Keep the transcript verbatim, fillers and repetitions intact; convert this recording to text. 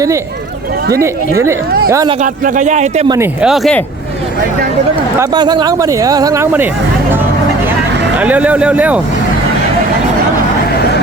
ยืนนี่ ยืนนี่ยืนนี่เออแล้วก็แล้วก็ย่าให้เต็มมานี่เออโอเค ไปไปทางหลังมานี่เออทางหลังมานี่ อ่ะเร็วเร็วเร็วเร็ว